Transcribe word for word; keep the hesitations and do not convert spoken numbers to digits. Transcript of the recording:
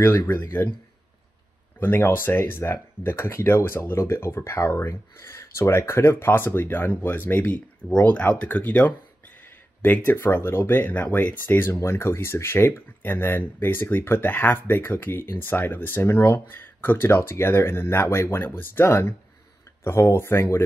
Really, really good. One thing I'll say is that the cookie dough was a little bit overpowering. So what I could have possibly done was maybe rolled out the cookie dough, baked it for a little bit, and that way it stays in one cohesive shape, and then basically put the half-baked cookie inside of the cinnamon roll, cooked it all together, and then that way when it was done, the whole thing would have